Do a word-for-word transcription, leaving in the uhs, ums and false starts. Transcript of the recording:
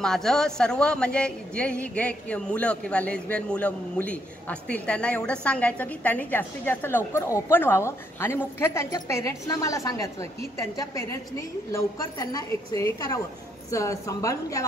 माझं सर्व म्हणजे जे ही गे मुलं किंवा लेस्बियन मुलं मुली असतील त्यांना एवढंच सांगायचं की त्यांनी जास्तीत जास्त लवकर ओपन व्हावं आणि मुख्य त्यांच्या पेरेंट्सना मला सांगायचं की त्यांच्या पेरेंट्सनी लवकर त्यांना एक हे करावं, स- सांभाळून घ्यावं.